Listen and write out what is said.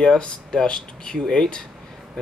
ES-Q8.